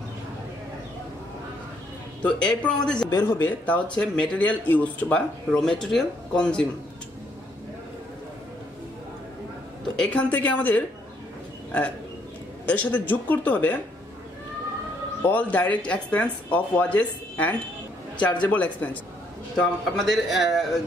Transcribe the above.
তো এরপর আমাদের যে বের হবে তা হচ্ছে মেটেরিয়াল ইউজড বা র মেটেরিয়াল কনজিউমড। তো এখান থেকে আমাদের এর সাথে যোগ করতে হবে all direct expense of wages and chargeable expense. তো আপনাদের